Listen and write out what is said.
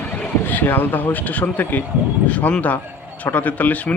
Sealdah station থেকে সন্ধ্যা 6টা 43।